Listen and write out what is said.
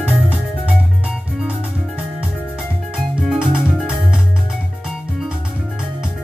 (no speech)